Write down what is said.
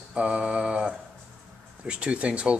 There's two things holding.